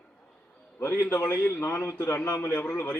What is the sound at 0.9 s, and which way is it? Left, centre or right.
Speech, left.